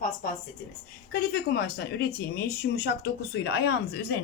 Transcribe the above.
Paspas setimiz. Kadife kumaştan üretilmiş yumuşak dokusuyla ayağınızı üzerine